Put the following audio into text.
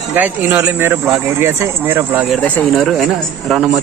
Guys यिनीहरूले मेरो vlog हेरिरहेछ, मेरो भ्लग हेर्दैछ यिनीहरू हैन। रनम।